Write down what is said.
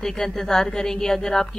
का इंतज़ार करेंगे। अगर आपकी।